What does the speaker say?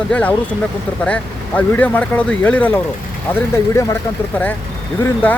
ಅಂತೇಳಿ ಅವರು ಸುಮ್ಮನೆ ಕುಂತಿರ್ತಾರೆ. ಆ ವಿಡಿಯೋ ಮಾಡ್ಕೊಳ್ಳೋದು ಹೇಳಿರಲ್ಲ ಅವರು, ಅದರಿಂದ ವಿಡಿಯೋ ಮಾಡ್ಕೊಂತಿರ್ತಾರೆ. ಇದರಿಂದ.